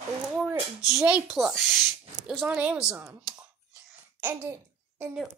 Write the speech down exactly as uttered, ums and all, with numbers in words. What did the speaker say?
Lord J plush. It was on Amazon, and it and it.